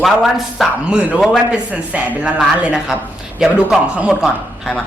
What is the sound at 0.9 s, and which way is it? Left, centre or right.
A woman's voice, centre.